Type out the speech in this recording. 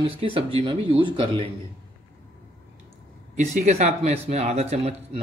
इसकी सब्जी में भी यूज कर लेंगे। इसी के साथ मैं इसमें आधा चम्मच।